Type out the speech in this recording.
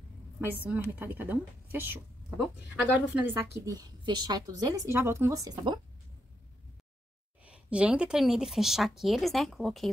Mais uma metade de cada um, fechou, tá bom? Agora eu vou finalizar aqui de fechar todos eles e já volto com vocês, tá bom? Gente, terminei de fechar aqui eles, né? Coloquei.